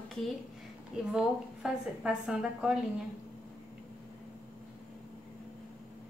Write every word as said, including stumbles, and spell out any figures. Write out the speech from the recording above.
Aqui e vou fazer, passando a colinha.